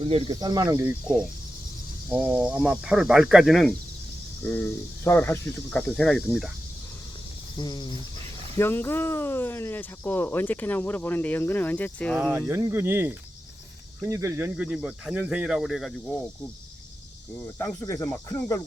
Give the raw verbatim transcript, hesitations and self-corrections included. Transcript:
원래 이렇게 딸만한 게 있고 어, 아마 팔월 말까지는 그 수확을 할 수 있을 것 같은 생각이 듭니다. 음. 연근을 자꾸 언제 캐냐고 물어보는데 연근은 언제쯤? 아, 연근이 흔히들 연근이 뭐 다년생이라고 그래가지고 그, 그 땅속에서 막 크는 걸.